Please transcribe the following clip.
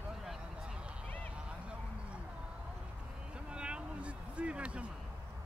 Shamwari yangu nditsika shamwari.